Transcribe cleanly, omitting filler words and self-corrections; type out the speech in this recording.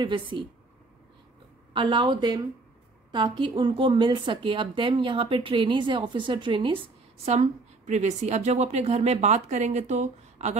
Privacy, allow them, ताकि उनको मिल सके। अब देम यहाँ पे ट्रेनीज है, ऑफिसर ट्रेनीज, सम प्रिवेसी। अब जब वो अपने घर में बात करेंगे तो अगर